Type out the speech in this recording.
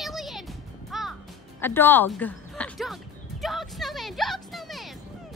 Alien! A dog. Dog! Dog snowman! Dog snowman!